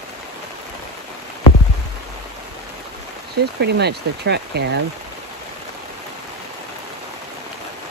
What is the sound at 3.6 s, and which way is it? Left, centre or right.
Speech, right.